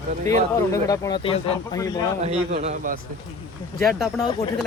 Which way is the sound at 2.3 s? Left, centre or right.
Right.